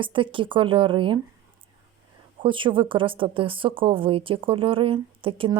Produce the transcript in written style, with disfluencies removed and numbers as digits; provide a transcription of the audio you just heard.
Ось такі кольори. Хочу використати соковиті кольори, такі.